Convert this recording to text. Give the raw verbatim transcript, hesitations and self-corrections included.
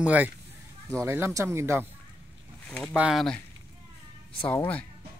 mười, giỏ này năm trăm nghìn đồng. Có ba này, sáu này.